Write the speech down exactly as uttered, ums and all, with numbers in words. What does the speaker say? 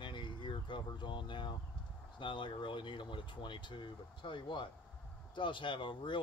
Any ear covers on now. It's not like I really need them with a twenty-two, but tell you what, it does have a real